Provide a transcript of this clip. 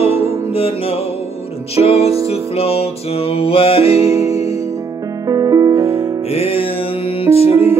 That note and chose to float away into the